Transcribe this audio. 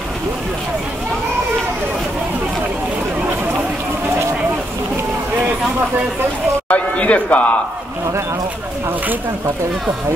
はい、いいですか。すみません、携帯に立てる人入